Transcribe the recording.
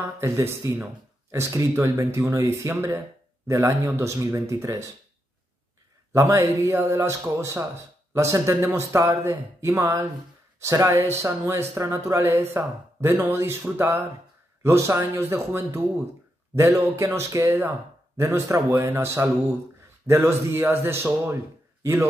El destino, escrito el 21 de diciembre del año 2023. La mayoría de las cosas las entendemos tarde y mal. Será esa nuestra naturaleza de no disfrutar los años de juventud, de lo que nos queda, de nuestra buena salud, de los días de sol y los